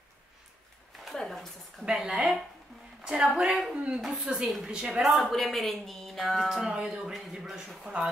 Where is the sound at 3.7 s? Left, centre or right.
Right.